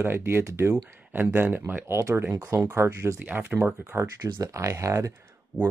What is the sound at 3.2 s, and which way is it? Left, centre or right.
Speech, right.